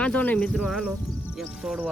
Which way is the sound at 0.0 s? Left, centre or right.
Left.